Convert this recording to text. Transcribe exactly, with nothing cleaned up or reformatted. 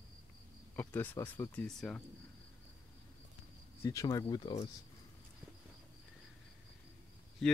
Ob das was wird dieses Jahr. Sieht schon mal gut aus. Hier.